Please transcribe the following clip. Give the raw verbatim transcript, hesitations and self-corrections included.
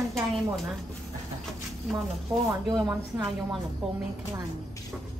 ចាថ្ងៃមុនណា មកលំពងអត់យកមកស្ងោរយកមកលំពងមានខ្លាញ់។